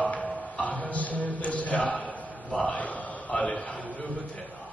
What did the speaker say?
Hágase desear by Alejandro Butera.